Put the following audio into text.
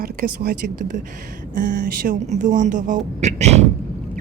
Słuchajcie, gdyby się wyładował.